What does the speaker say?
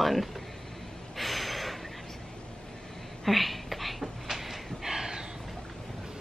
All right, goodbye.